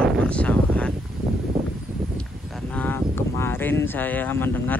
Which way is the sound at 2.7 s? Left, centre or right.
Centre.